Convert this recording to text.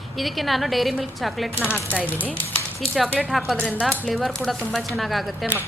ಇದಕ್ಕೆ ನಾನು dairy milk ಚಾಕ್ಲೇಟ್ನ ಹಾಕ್ತಾ ಇದ್ದೀನಿ. ಈ ಚಾಕ್ಲೇಟ್ ಹಾಕೋದ್ರಿಂದ ಫ್ಲೇವರ್ ಕೂಡ ತುಂಬ ಚೆನ್ನಾಗಾಗುತ್ತೆ.